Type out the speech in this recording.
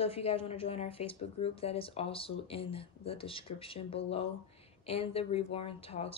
So if you guys want to join our Facebook group, that is also in the description below. And the Reborn Talks.